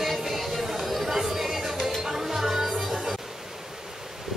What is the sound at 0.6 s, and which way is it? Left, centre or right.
Chatter, centre.